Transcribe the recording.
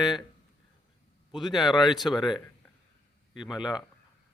പുതു ഞായറാഴ്ച വരെ ഈ മല.